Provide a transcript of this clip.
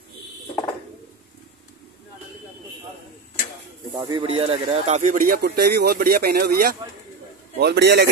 तो काफ़ी बढ़िया लग रहा है, काफ़ी बढ़िया। कुर्ते भी बहुत बढ़िया पहने हो भैया, बहुत बढ़िया लग।